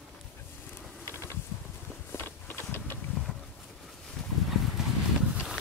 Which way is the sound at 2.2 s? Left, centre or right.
Left.